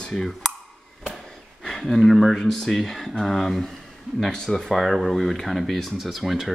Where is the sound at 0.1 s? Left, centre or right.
Centre.